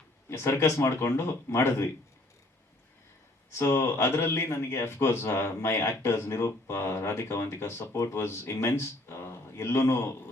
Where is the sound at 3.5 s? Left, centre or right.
Left.